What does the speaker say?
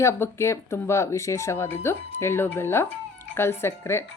ಈ ಹಬ್ಬಕ್ಕೆ ತುಂಬ ವಿಶೇಷವಾದದ್ದು ಎಳ್ಳು ಬೆಲ್ಲ, ಕಲ್ಸಕ್ಕರೆ.